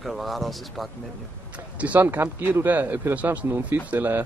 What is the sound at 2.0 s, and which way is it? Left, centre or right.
Speech, right.